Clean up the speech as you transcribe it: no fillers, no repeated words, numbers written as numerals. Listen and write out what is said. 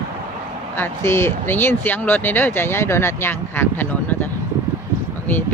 อาจสิได้ยินเสียงรถในเด้อจ้ะยายโดนัทย่างข้างถนนเนาะจ้ะตรงนี้